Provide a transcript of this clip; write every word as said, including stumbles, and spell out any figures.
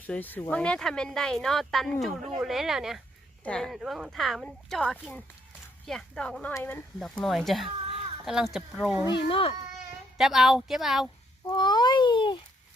สวย บางเนี่ยทำเป็นได้เนาะตันจูรูเลยแล้วเนี่ย จ้ะ บางทางมันจ่อกินเพียดอกน้อยมัน ๆดอกหน่อยจ้ะกำลังจะโปรง อุ้ยเนาะ จับเอา เก็บเอา โอ้ย